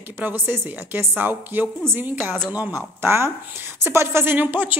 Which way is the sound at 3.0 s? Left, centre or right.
Right.